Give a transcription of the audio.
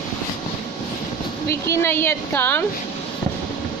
Vicky not yet come.